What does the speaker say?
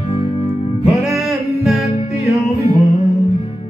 But I'm not the only one.